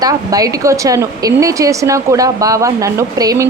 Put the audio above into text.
బయటికి వచ్చాను. ఎన్ని చేసినా కూడా బావ నన్ను ప్రేమి.